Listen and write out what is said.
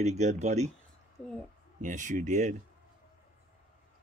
Pretty good, buddy. Yeah. Yes, you did.